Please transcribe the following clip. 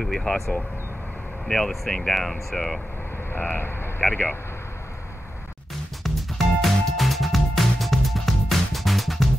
Hustle, nail this thing down. So, gotta go.